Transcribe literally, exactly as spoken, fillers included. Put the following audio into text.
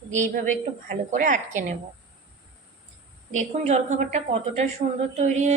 দিয়ে এইভাবে একটু ভালো করে আটকে নেব। দেখুন জলখাবারটা কতটা সুন্দর তৈরি।